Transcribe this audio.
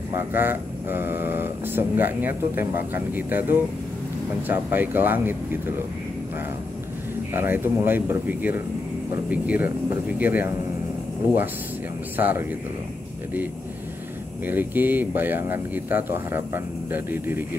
Maka seenggaknya tuh tembakan kita tuh mencapai ke langit gitu loh. Nah, karena itu mulai berpikir, berpikir, berpikir yang luas, yang besar gitu loh. Jadi miliki bayangan kita atau harapan dari diri kita.